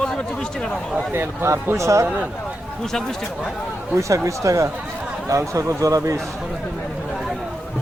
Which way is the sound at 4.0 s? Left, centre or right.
Right.